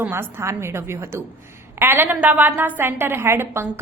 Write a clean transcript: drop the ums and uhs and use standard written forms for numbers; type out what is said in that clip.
સ્થાન મેળવ્યું હતું. એલન અમદાવાદના સેન્ટર હેડ પંકજ.